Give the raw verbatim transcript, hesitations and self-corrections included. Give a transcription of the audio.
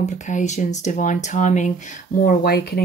Complications, divine timing, more awakening.